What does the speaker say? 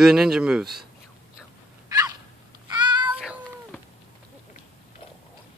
Do the ninja moves.